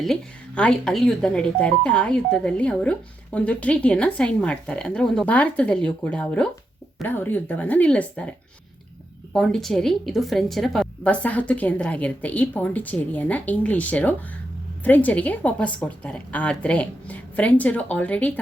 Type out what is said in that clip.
ಅಲ್ಲಿ ಯುದ್ಧ ನಡೀತಾ ಇರುತ್ತೆ. ಆ ಯುದ್ಧದಲ್ಲಿ ಅವರು ಒಂದು ಟ್ರೀಟಿಯನ್ನು ಸೈನ್ ಮಾಡ್ತಾರೆ. ಅಂದರೆ ಒಂದು ಭಾರತದಲ್ಲಿಯೂ ಕೂಡ ಅವರು ಯುದ್ಧವನ್ನು ನಿಲ್ಲಿಸ್ತಾರೆ. ಪಾಂಡಿಚೇರಿ ಇದು ಫ್ರೆಂಚರ ವಸಾಹತು ಕೇಂದ್ರ ಆಗಿರುತ್ತೆ. ಈ ಪಾಂಡಿಚೇರಿಯನ್ನು ಇಂಗ್ಲೀಷರು ಫ್ರೆಂಚರಿಗೆ ವಾಪಸ್ ಕೊಡ್ತಾರೆ. ಆದರೆ ಫ್ರೆಂಚರು ಆಲ್ರೆಡಿ.